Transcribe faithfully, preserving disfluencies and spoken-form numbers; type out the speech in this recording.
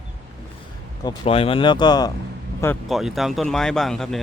ก็ปล่อยมันแล้วก็ก็เกาะอยู่ตามต้นไม้บ้างครับเนี่ย